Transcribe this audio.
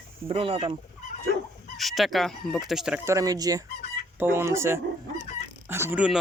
Bruno tam szczeka, bo ktoś traktorem jedzie po łące, a Bruno.